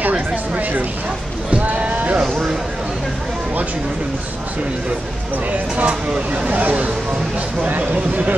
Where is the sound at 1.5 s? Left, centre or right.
Right.